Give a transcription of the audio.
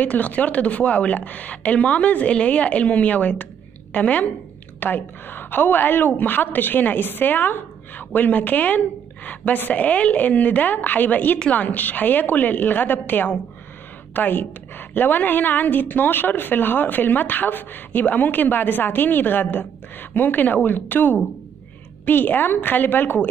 الاختيار تضيفوها أو لا. ال mummies اللي هي المومياوات، تمام. طيب هو قال له محطش هنا الساعة والمكان، بس قال ان ده هيبقى eat lunch، هياكل الغدا بتاعه. طيب لو أنا هنا عندي 12 في المتحف، يبقى ممكن بعد ساعتين يتغدى. ممكن أقول 2 PM. خلي بالكم.